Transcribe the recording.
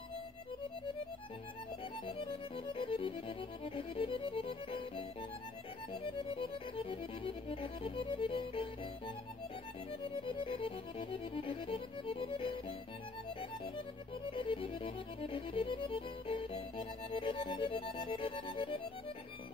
(no speech)